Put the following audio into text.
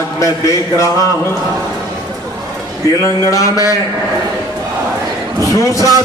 मैं देख रहा हूं तेलंगाना में सुशासन।